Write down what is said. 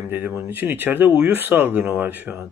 Dedim onun için. İçeride uyuz salgını var şu an.